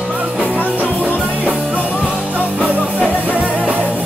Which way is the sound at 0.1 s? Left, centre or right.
Right.